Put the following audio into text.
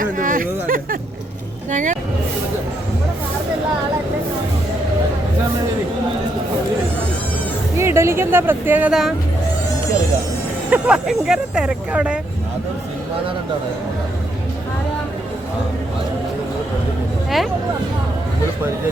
ഞങ്ങൾ ഈ ഇഡലിക്ക് എന്താ പ്രത്യേകത? ഭയങ്കര തിരക്കവിടെ. ഏ?